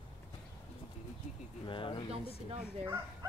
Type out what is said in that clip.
Man, don't beat the dog there.